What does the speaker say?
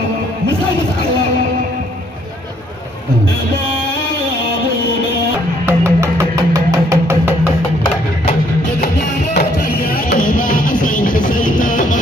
Musa musa arwa.